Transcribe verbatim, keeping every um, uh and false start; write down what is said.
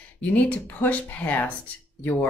You need to push past your